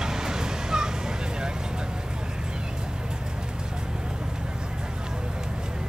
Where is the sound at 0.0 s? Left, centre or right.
Centre.